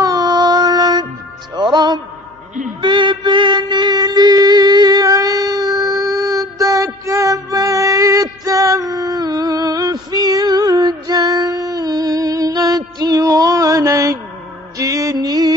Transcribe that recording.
قَالَتْ رَبِّ ابْنِ لِي عِندَكَ بَيْتًا فِي الْجَنَّةِ وَنَجِّنِي.